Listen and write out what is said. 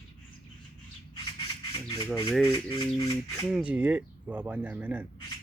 내가 왜 이 평지에 와봤냐면은.